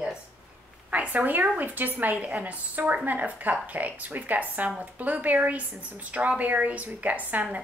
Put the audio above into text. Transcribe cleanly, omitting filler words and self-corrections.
All right, so here we've just made an assortment of cupcakes. We've got some with blueberries and some strawberries. We've got some that